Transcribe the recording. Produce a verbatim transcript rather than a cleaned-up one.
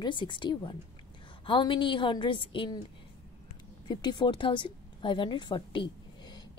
sixty-one. How many hundreds in fifty-four thousand five hundred forty?